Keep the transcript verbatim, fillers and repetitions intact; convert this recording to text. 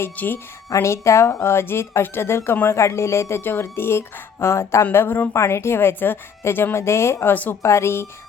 आणि त्या जे अष्टदल कमळ काढलेलं आहे त्याच्यावरती एक तांब्या भरून पाणी ठेवायचं. त्याच्यामध्ये सुपारी.